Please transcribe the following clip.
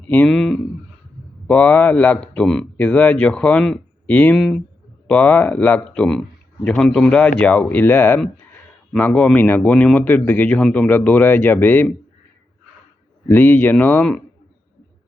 In তালাকতুম, ইজা যখন, in তালাকতুম যখন তোমরা যাও, ইলা মাগমিনা গনিমতের দিকে যখন তোমরা দৌড়ায় যাবে, লি যেন।